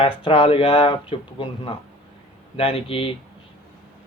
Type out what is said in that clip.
శాస్త్రాలుగా చెప్పుకుంటున్నాం. దానికి.